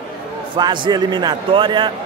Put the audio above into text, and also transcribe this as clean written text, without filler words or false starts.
Fase eliminatória.